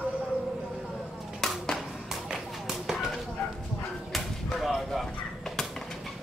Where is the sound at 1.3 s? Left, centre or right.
Centre.